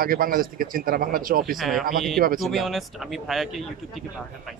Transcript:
আগে বাংলাদেশ থেকে চিনতে না, বাংলাদেশে অফিস নাই, আমাকে কিভাবে two be honest, আমি ভাইয়াকে ইউটিউব থেকে পাইছি।